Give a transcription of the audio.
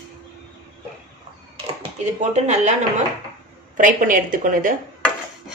இது போட்டு நல்லா நம்ம ஃப்ரை பண்ணி எடுத்துக்கணும். இது.